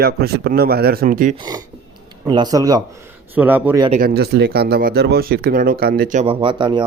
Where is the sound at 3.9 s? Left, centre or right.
Right.